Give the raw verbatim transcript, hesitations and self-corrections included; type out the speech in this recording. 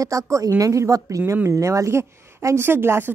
तो आपको Indian feel बहुत प्रीमियम मिलने वाली है। एंड जिसके ग्लासेस।